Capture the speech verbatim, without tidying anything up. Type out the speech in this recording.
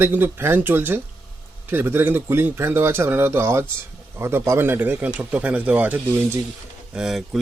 কিন্তু ফ্যান চলছে, ঠিক আছে। ভিতরে কিন্তু কুলিং ফ্যান দেওয়া আছে, আপনারা তো আওয়াজ হয়তো পাবেন না এটাতে, কারণ ছোট্ট ফ্যান দেওয়া আছে, দু ইঞ্চি কুলিং।